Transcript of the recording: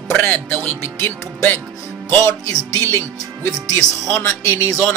Bread, they will begin to beg. God is dealing with dishonor in his own.